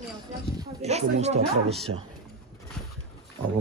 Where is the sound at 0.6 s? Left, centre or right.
Right.